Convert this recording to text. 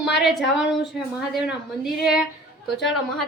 મારે જવાનું છે મહાદેવના મંદિરે, તો ચાલો.